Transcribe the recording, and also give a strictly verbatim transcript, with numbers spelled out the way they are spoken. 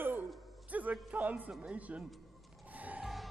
'Tis a consummation.